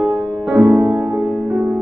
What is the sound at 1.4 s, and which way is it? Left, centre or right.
Music, right.